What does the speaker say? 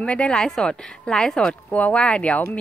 ไม่ได้ไลฟ์สดไลฟ์สดกลัวว่าเดี๋ยว